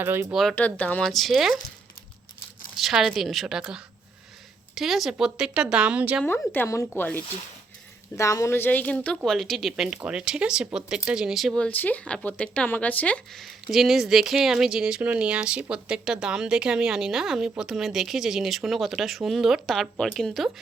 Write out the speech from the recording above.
আর ওই বড়টার দাম আছে 350 টাকা, ঠিক আছে? প্রত্যেকটা দাম যেমন তেমন কোয়ালিটি, দাম অনুযায়ী কিন্তু কোয়ালিটি ডিপেন্ড করে, ঠিক আছে? প্রত্যেকটা জিনিসই বলছি, আর প্রত্যেকটা আমার কাছে জিনিস দেখেই আমি জিনিসগুলো নিয়ে আসি, প্রত্যেকটা দাম দেখে আমি আনি না। আমি প্রথমে দেখি যে জিনিসগুলো কতটা সুন্দর, তারপর কিন্তু।